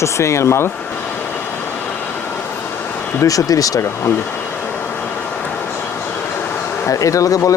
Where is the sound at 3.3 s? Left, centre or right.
Left.